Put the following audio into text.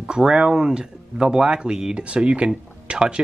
Ground the black lead so you can touch it.